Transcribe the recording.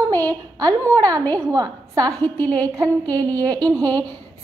में अल्मोड़ा में हुआ। साहित्य लेखन के लिए इन्हें।